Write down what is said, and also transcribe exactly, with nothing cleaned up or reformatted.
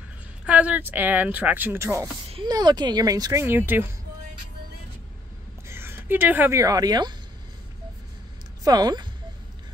Hazards and traction control. Now looking at your main screen, you do you do have your audio, phone,